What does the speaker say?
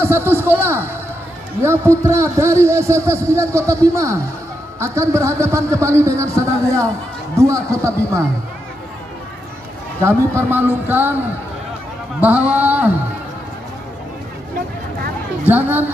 Satu sekolah yang putra dari SMP 9 Kota Bima akan berhadapan kembali dengan Sanawiyah 2 Kota Bima. Kami permaklumkan bahwa jangan